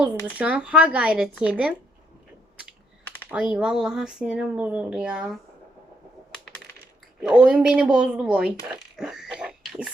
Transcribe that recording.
Bozuldu şu an. Ha gayret yedim. Ay vallahi sinirim bozuldu ya. Ya oyun beni bozdu bu oyun.